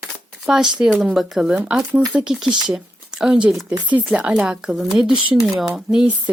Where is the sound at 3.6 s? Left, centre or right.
Right.